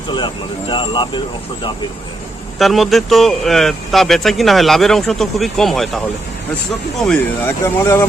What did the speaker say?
চলে আপনাদের যা লাভের অংশ যা বের হয়। তার মধ্যে তো তা বেচা কিনা হয়, লাভের অংশ তো খুবই কম হয় তাহলে। হ্যাঁ, সেটা তো কমই একটা মানে।